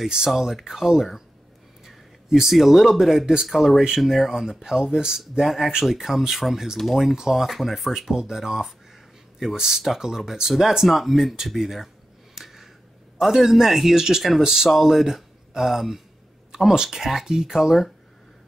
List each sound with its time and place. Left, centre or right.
0.4 s speech: centre
2.2 s speech: centre
2.5 s speech: centre
5.4 s speech: centre
12.4 s a sound: centre
13.2 s speech: centre